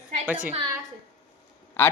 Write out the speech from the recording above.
પછી.